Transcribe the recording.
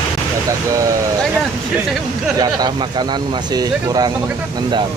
Kata ke jatah makanan masih kurang nendang.